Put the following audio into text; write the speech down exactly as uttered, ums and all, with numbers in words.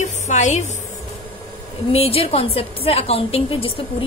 Five major concept है accounting पे जिसपे पूरी।